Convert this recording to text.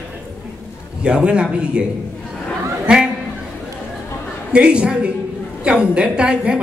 Vợ mới làm cái gì vậy? Ha? Nghĩ sao vậy? Chồng đẹp trai khỏe.